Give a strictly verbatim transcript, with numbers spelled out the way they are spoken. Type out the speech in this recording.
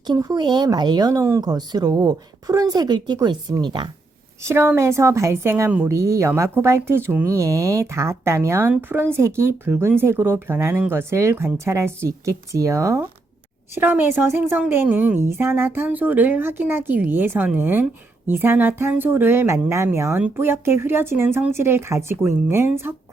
후에 말려놓은 것으로 푸른색을 띠고 있습니다. 실험에서 발생한 물이 염화코발트 종이에 닿았다면 푸른색이 붉은색으로 변하는 것을 관찰할 수 있겠지요. 실험에서 생성되는 이산화탄소를 확인하기 위해서는 이산화탄소를 만나면 뿌옇게 흐려지는 성질을 가지고 있는